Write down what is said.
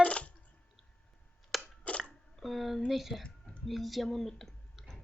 Neyse. Ne diyeceğimi unuttum.